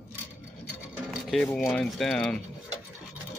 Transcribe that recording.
Cable winds down.